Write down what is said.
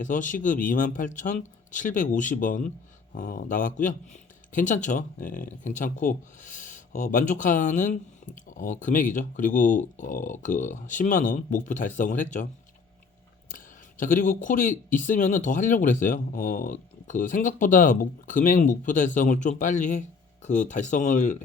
해서 시급 28,750원 나왔고요. 괜찮죠? 예, 괜찮고 만족하는 금액이죠. 그리고 그 10만원 목표 달성을 했죠. 자, 그리고 콜이 있으면은 더 하려고 그랬어요. 그 생각보다 금액 목표 달성을 좀 빨리 그 달성을.